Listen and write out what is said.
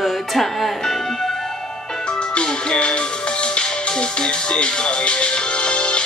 Time. Who cares? 'Cause if they call you.